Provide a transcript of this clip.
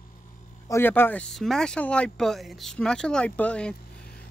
Oh yeah, about to smash the like button. Smash the like button.